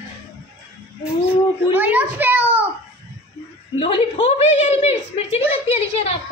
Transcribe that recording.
ओ पूरी लॉलीपॉप है ये, मिर्ची नहीं लगती अलीशेर आपको?